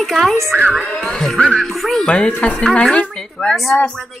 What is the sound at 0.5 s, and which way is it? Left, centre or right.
Music, right.